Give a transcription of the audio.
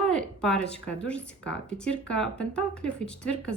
Парочка дуже цікава. П'ятірка пентаклів і четвірка.